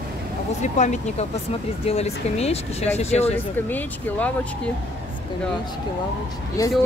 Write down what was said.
А возле памятника, посмотри, сделали скамеечки. Сейчас, да, сделали скамеечки, лавочки. Скамеечки, лавочки. И все.